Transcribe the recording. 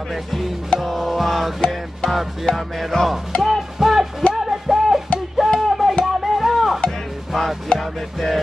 安倍晋三は原発やめろ。原発やめて、首相もやめろ。原発やめて。